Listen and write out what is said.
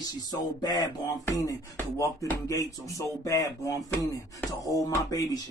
She's so bad, boy, I'm fiending to walk through them gates. Oh, so bad, boy, I'm fiending to hold my baby. She